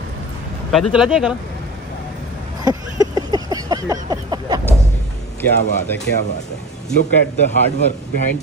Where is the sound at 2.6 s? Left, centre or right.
Centre.